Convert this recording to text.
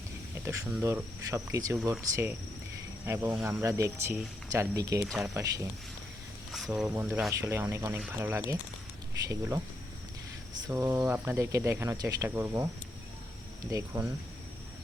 এত সুন্দর সব কিছু ঘটছে এবং আমরা দেখছি চারদিকে চারপাশে। সো বন্ধুরা, আসলে অনেক অনেক ভালো লাগে সেগুলো। সো আপনাদেরকে দেখানোর চেষ্টা করব, দেখুন।